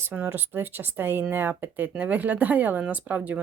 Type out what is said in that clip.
Воно розпливчасте і не апетитне виглядає, але насправді.